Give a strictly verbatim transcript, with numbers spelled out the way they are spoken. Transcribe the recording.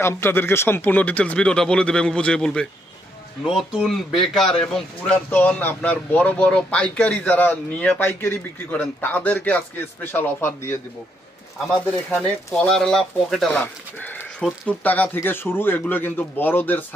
আপনাদেরকে সম্পূর্ণ ডিটেলস ভিডিওটা বলে দেবে এবং বুঝিয়ে বলবে। নতুন বেকার এবং পুরাতন আপনার বড় বড় পাইকারি যারা নিয়ে পাইকারি বিক্রি করেন তাদেরকে আজকে স্পেশাল অফার দিয়ে দিব। আমাদের এখানে কলারলা পকেটালা সত্তর টাকা থেকে শুরু, এগুলো কিন্তু বড়দের।